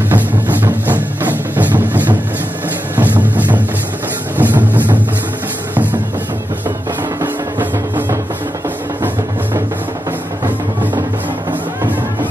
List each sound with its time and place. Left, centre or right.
0.1 s music: right